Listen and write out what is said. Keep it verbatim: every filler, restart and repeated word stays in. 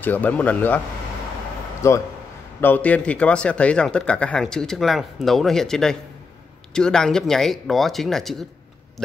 Chỉ bấm một lần nữa. Rồi, đầu tiên thì các bác sẽ thấy rằng tất cả các hàng chữ chức năng nấu nó hiện trên đây. Chữ đang nhấp nháy đó chính là chữ.